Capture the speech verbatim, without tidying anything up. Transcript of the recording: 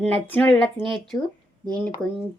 నచ్చిన వాళ్ళు ఇలా తినేయచ్చు. దీన్ని కొంచెం.